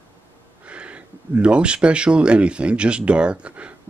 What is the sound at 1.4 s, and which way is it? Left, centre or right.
Speech, right.